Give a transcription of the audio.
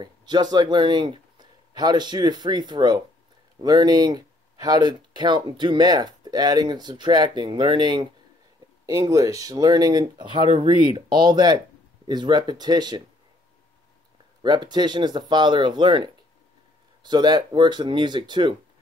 Just like learning how to shoot a free throw, learning how to count and do math, adding and subtracting, learning English, learning how to read, all that is repetition. Repetition is the father of learning. So that works with music too.